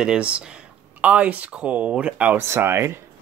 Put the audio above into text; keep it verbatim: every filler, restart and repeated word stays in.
It is ice cold outside.